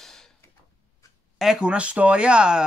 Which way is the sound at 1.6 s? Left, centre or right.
Right.